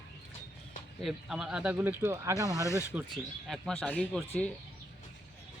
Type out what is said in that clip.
আমার আদাগুলো একটু আগাম হারভেস্ট করছি, এক মাস আগেই করছি।